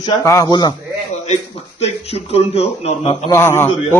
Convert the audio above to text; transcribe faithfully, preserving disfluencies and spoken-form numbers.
हा, बोल ना. एक फक्त एक शूट करून ठेव नॉर्मल. हा, हा, हा. करूया.